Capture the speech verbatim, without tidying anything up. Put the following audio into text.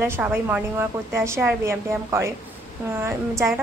সবাই morning walk করতে আসে আর ব্যায়াম ট্যায়াম করে। জায়গাটা।